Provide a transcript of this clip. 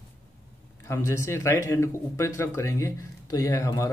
हम जैसे right hand को ऊपर की तरफ करेंगे तो यह हमारा।